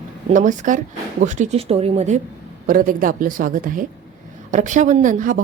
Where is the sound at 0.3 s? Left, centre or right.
Right.